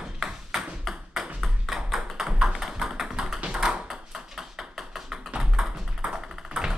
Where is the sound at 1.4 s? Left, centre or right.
Centre.